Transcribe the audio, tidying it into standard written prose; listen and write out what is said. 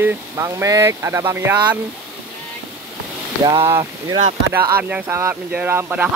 Bang Mek, ada Bang Yan. Ya, inilah keadaan yang sangat menjeram pada.